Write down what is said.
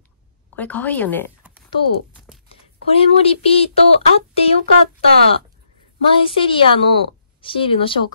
これかわいいよね。と、これもリピートあってよかった。マイセリアのシールの紹介。